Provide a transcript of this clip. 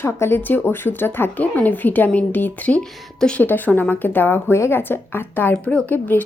সকালের যে ওষুধটা থাকে মানে ভিটামিন D3, তো সেটা সোনামাকে দেওয়া হয়ে গেছে। আর তারপরে ওকে ব্রেস্ট